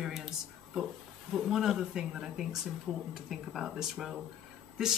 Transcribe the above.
But one other thing that I think is important to think about this role. This